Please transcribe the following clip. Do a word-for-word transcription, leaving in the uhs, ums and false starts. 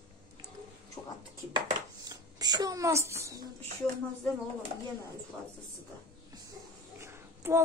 Çok attık gibi. Bir şey olmaz. Bir şey olmaz değil mi oğlum? Yemez fazlası da.